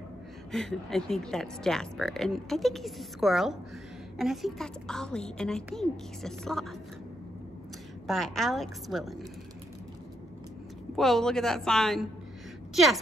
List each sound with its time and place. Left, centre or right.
0.5 s speech: centre
8.1 s speech: centre
11.0 s speech: centre